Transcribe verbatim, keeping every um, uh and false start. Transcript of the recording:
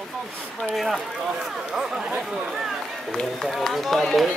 Gemensam övningstävling.